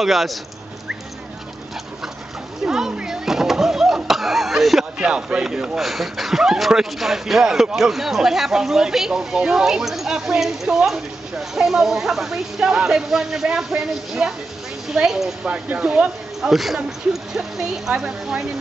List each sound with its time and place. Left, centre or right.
0.0 s speech: centre
2.6 s a sound: centre
4.9 s speech: centre
15.4 s speech: centre
16.3 s speech: centre